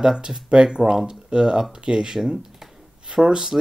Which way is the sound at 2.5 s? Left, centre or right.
Centre.